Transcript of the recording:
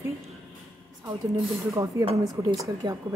South Indian filter coffee. अब हम इसको टेस्ट करके आपको।